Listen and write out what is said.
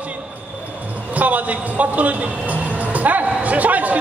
সামাজিক, অর্থনৈতিক, হ্যাঁ, সাংস্কৃতিক।